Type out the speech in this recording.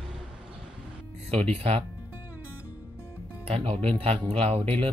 สวัสดีครับ การออกเดินทางของเราได้เริ่ม